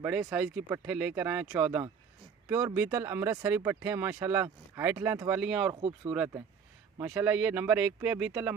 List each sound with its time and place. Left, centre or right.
0.0 s speech: centre
5.8 s speech: right
6.1 s speech: centre